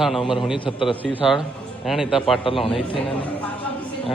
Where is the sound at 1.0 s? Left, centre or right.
Centre.